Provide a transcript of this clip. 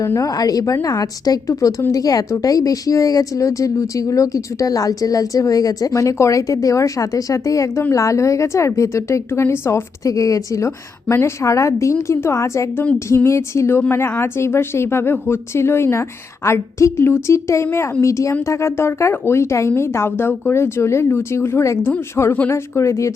জন্য। আর এবার না আঁচটা একটু প্রথম দিকে এতটাই বেশি হয়ে গেছিলো যে লুচিগুলো কিছুটা লালচে লালচে হয়ে গেছে, মানে কড়াইতে দেওয়ার সাথে সাথেই একদম লাল হয়ে গেছে আর ভেতরটা একটুখানি সফট থেকে গেছিলো। মানে সারা দিন কিন্তু আঁচ একদম ঢিমে ছিল, মানে আঁচ এইবার সেইভাবে হচ্ছিলই না। আর ঠিক লুচির টাইমে মিডিয়াম থাকার দরকার, ওই টাইমেই দাউ দাউ করে জ্বলে লুচিগুলোর একদম সর্বনাশ করে দিয়েছে।